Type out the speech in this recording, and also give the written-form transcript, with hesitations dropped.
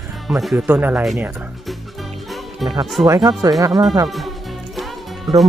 มันคือต้นอะไรเนี่ย นะครับ สวยครับสวยงามมากครับ ร่ม